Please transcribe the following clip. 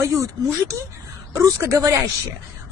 Воюют мужики русскоговорящие.